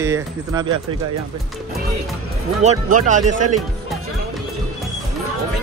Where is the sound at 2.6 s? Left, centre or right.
Centre.